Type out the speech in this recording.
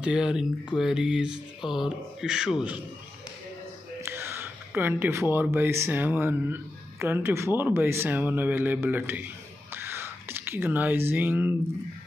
Their inquiries or issues. 24/7 availability. Recognizing.